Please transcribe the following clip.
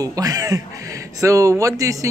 So what do you think?